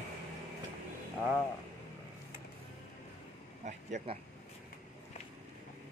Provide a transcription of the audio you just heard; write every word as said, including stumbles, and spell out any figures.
Đó. Đây, giật nè.